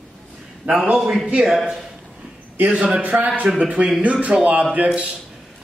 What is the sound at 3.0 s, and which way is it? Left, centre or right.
A man's voice, right.